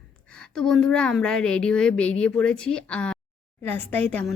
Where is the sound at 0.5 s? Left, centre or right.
Centre.